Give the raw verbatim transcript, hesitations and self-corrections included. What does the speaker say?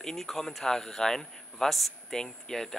In die Kommentare rein, was denkt ihr da?